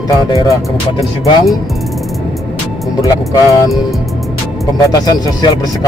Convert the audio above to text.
Pemerintah daerah Kabupaten Subang memberlakukan pembatasan sosial berskala.